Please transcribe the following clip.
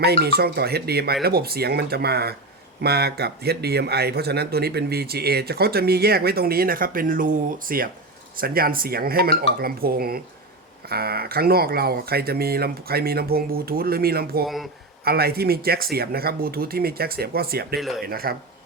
ไม่มีช่องต่อ HDMI ระบบเสียงมันจะมากับ HDMI เพราะฉะนั้นตัวนี้เป็น VGA เขาจะมีแยกไว้ตรงนี้นะครับ เป็นรูเสียบสัญญาณเสียงให้มันออกลำโพง ข้างนอกเราใครมีลำโพงบลูทูธหรือมีลำโพงอะไรที่มีแจ็คเสียบนะครับบลูทูธที่มีแจ็คเสียบก็เสียบได้เลยนะครับ